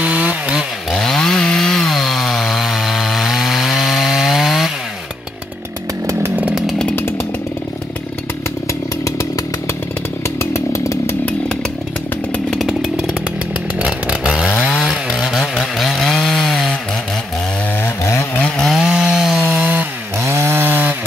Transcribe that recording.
(no speech)